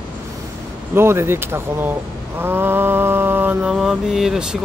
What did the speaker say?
ローでできたこの生ビール。